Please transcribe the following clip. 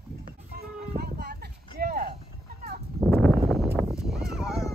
Yeah.